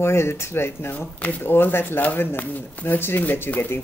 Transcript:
Spoiled right now with all that love and nurturing that you're getting.